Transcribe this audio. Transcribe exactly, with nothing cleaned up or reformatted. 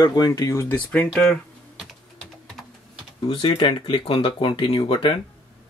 We are going to use this printer. Use it and click on the continue button.